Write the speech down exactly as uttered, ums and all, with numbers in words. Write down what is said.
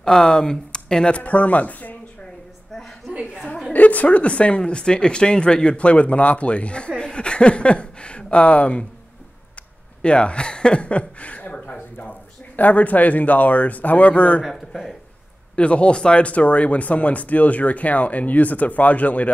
Um, and that's per month. Exchange rate is that? Yeah. It's sort of the same exchange rate you would play with Monopoly. Okay. um, yeah. Advertising dollars. Advertising dollars. However, You don't have to pay. There's a whole side story when someone steals your account and uses it fraudulently to